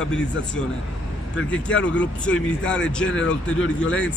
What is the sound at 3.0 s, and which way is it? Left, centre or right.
Speech, left.